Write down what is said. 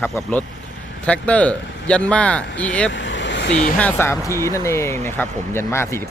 ครับกับรถ แทรกเตอร์ยันมา EF 453T นั่นเองนะครับผมยันมา